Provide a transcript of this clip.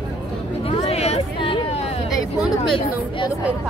E daí quando o Pedro não. Quando o Pedro